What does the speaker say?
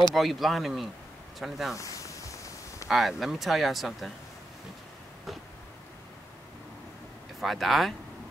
Oh, bro, you blinding me. Turn it down. All right, let me tell y'all something. If I die,